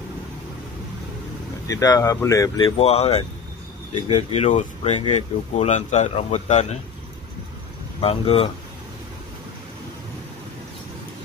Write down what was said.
Tidak boleh beli buah kan. 3 kilo RM10, duku langsat, rambutan eh. Mangga.